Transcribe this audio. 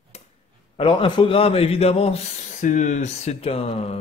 Alors Infogrames, évidemment, c'est un